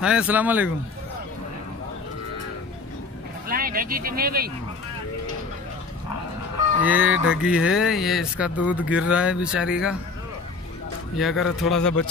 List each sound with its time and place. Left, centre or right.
0.0 s speech: centre
3.4 s speech: right
6.8 s speech: centre
11.1 s speech: centre